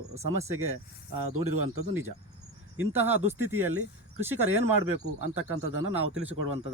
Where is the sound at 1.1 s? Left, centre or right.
Right.